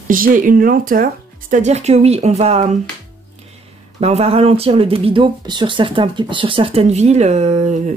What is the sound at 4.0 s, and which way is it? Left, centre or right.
Speech, right.